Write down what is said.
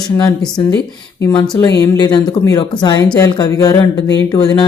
అనిపిస్తుంది. మీ మనసులో ఏం లేదు, అందుకు మీరు ఒక్క సాయం చేయాలి కవిగారు అంటుంది. ఏంటి వదిన?